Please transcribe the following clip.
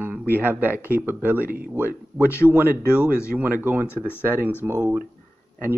We have that capability. What you want to do is you want to go into the settings mode and you